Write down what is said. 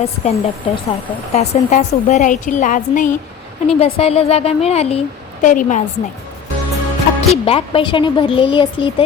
बस कंडक्टरसारखं तासन तास उभं राहायची लाज नाही आणि बसायला जागा मिळाली तरी माज नाही. अख्खी बॅग पैशाने भरलेली असली तरी.